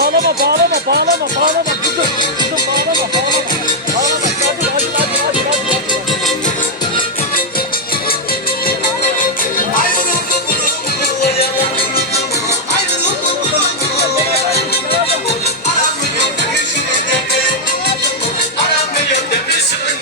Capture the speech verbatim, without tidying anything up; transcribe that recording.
Bağlama, bağlama, bağlama, bağlama kızım. Kızım bağlama, bağlama. Bağlama, hadi, hadi, hadi, hadi, hadi. Ay.